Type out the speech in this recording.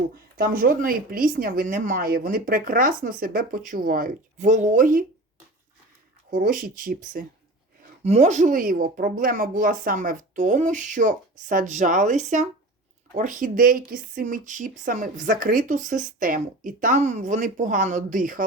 Там жодної плісняви немає. Вони прекрасно себе почувають. Вологі, хороші чіпси. Можливо, проблема була саме в тому, що саджалися орхідейки з цими чіпсами в закриту систему. І там вони погано дихали.